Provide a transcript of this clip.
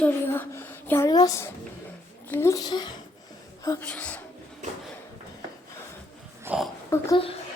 Ya gelmez. Gelirse ne yapacağız? Bakın.